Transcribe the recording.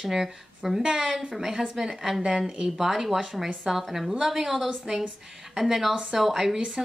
For men, for my husband, and then a body wash for myself, and I'm loving all those things. And then also I recently